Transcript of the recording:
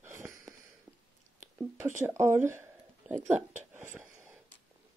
And put it on like that.